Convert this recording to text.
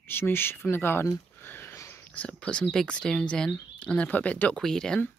Smoosh from the garden. So I put some big stones in, and then I put a bit of duckweed in.